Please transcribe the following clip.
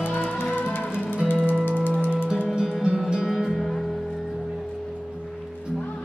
(no speech)